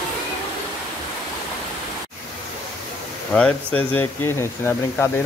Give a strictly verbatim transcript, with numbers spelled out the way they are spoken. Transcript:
Olha pra vocês verem aqui, gente, não é brincadeira.